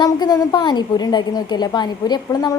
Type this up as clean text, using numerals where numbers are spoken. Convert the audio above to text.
നമുക്കിന്നൊന്ന് പാനിപ്പൂരി ഉണ്ടാക്കി നോക്കിയല്ലേ. പാനിപ്പൂരി എപ്പോഴും നമ്മൾ